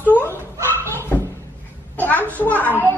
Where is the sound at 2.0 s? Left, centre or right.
Left.